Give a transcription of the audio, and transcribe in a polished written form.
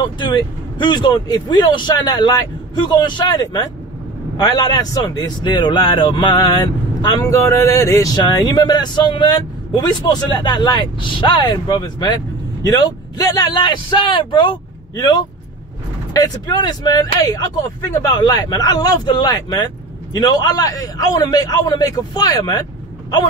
Do it, who's going? If we don't shine that light, who gonna shine it, man? All right, like that song, this little light of mine, I'm gonna let it shine. You remember that song, man? Well, we supposed to let that light shine, brothers, man. You know, let that light shine, bro. You know? And to be honest, man, hey, I got a thing about light, man. I love the light, man. You know, I want to make a fire, man. I want